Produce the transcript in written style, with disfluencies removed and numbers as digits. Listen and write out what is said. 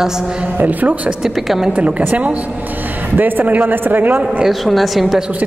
El flux es típicamente lo que hacemos. De este renglón a este renglón es una simple sustitución.